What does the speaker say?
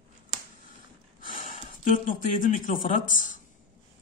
4.7 mikrofarad.